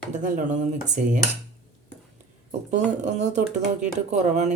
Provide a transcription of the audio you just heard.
എന്നിട്ട് നല്ലോണം ഒന്ന് മിക്സ് ചെയ്യാം. ഉപ്പ് ഒന്ന് തൊട്ട് നോക്കിയിട്ട് കുറവാണെങ്കിൽ.